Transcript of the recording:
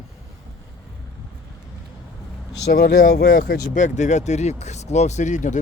Chevrolet Aveo хетчбек, 9 рік, скло все рідне,